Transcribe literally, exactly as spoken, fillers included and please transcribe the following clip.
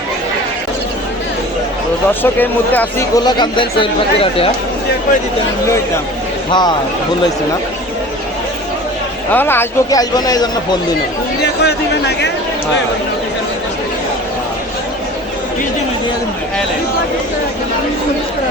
তো দর্শক, এই মুহূর্তে আছি গোলাকান্দাইল কোয়েল পাখির হাটে। হ্যাঁ, ভুল হয়েছে না? না, আসবো কি আসবো না এই জন্য ফোন দিন। হ্যাঁ।